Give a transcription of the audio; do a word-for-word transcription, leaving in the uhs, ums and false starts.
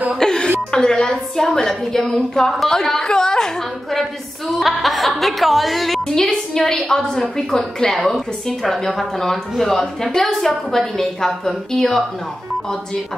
Allora la alziamo e la pieghiamo un po'. Ancora. Ancora più su. Decolli. Signore e signori, oggi sono qui con Cleo. Quest'intro l'abbiamo fatta novantadue volte. Cleo si occupa di make up, io no. Oggi.